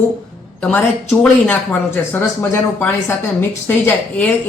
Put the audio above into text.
તમારે ચોળી નાખવાનું છે. સરસ મજાનું પાણી સાથે મિક્સ થઈ જાય એ.